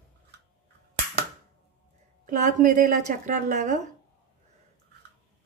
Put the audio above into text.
Cloth మీద ఇలా చక్రాల్లాగా.